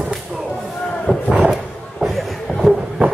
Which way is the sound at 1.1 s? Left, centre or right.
Left.